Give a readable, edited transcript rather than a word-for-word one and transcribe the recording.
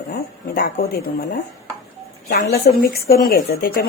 बघा, मी दाखवते तुम्हाला. चांगलं असं मिक्स करून घ्यायचं. त्याच्यामध्ये.